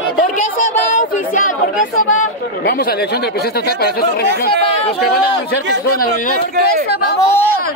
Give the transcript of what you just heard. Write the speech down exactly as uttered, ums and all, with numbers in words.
¿Por qué se va, oficial? ¿Por qué se va? Vamos a la elección de la policía estatal para hacer su revisión. Los que van a anunciar que se suben a la unidad. ¿Por qué se va?